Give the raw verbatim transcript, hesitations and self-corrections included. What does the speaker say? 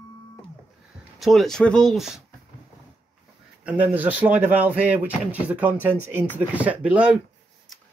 Toilet swivels, and then there's a slider valve here which empties the contents into the cassette below.